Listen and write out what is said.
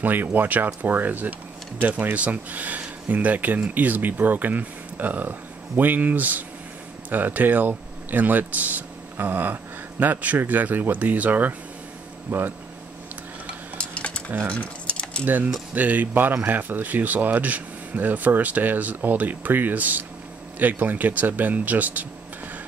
Watch out for, as it definitely is something that can easily be broken. Wings, tail, inlets, not sure exactly what these are, but and then the bottom half of the fuselage, first, as all the previous eggplane kits have been just